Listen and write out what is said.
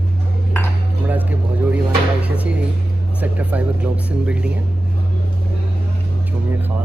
আমরা আজকে ভজহরি মান্না এসেছি এই সেক্টর 5-এর গ্লোবসিন বিল্ডিংয়ে জমিয়ে খাওয়া।